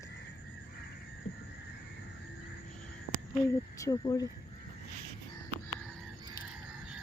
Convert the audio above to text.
এই হচ্ছে ওপরে।